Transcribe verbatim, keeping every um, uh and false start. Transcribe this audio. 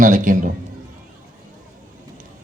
அழைக்கின்றோம்.